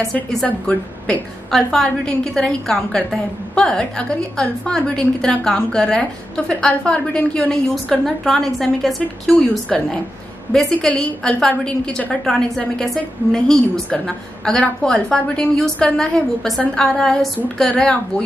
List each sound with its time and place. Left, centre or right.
0.0 s a woman's voice: centre